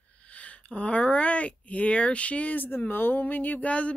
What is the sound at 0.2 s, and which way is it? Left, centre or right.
Speech, left.